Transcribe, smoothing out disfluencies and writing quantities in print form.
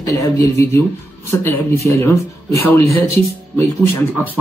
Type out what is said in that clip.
الالعاب ديال الفيديو، خصوصا الالعاب اللي فيها العنف، ويحاول الهاتف ما يكونش عند الأطفال.